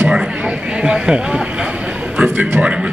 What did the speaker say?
Party. Birthday party with.